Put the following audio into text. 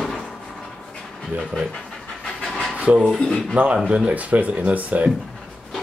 Yeah, correct. So now I'm going to express the inner sac.